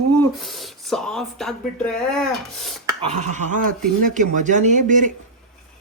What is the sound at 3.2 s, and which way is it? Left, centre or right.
Speech, right.